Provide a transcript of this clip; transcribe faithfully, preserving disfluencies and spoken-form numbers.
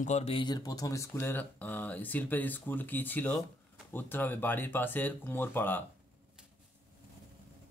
শঙ্কর বেইজের প্রথম স্কুলের শিল্পের স্কুল কি ছিল? উত্তর হবে বাড়ির পাশের কুমোরপাড়া।